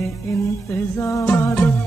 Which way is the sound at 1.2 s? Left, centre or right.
Left.